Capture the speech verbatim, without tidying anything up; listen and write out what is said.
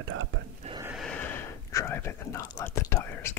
Up and drive it and not let the tires